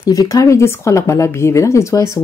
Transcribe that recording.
If you carry this Pálapàla behavior, that is why some